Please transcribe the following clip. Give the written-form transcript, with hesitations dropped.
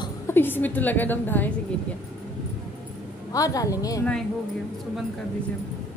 इसमें तो लगा एकदम धाए से गिर गया। और डालेंगे? नहीं, हो गया, उसको बंद कर दीजिए।